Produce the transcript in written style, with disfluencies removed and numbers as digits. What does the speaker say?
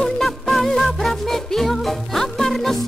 Una palabra me dio, amarnos.